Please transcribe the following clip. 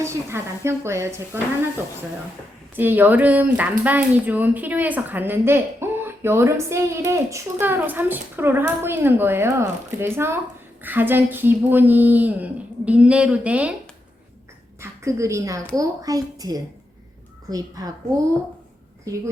사실 다 남편 거예요. 제 건 하나도 없어요. 이제 여름 난방이 좀 필요해서 갔는데 여름 세일에 추가로 30%를 하고 있는 거예요. 그래서 가장 기본인 린네로 된 dark green하고 화이트 구입하고, 그리고